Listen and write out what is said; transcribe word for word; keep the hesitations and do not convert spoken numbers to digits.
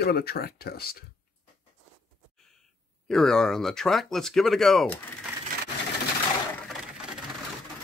Give it a track test. Here we are on the track. Let's give it a go.